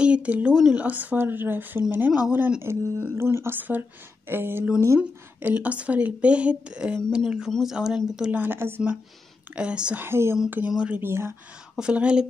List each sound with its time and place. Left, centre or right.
0.0 s speech: centre
2.6 s speech: right
5.4 s speech: centre
8.3 s speech: right
9.6 s speech: centre
9.9 s speech: right
11.7 s speech: centre